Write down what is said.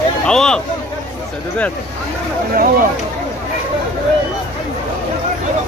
عوض سددات. عوض.